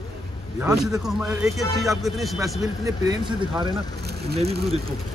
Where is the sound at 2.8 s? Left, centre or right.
Centre.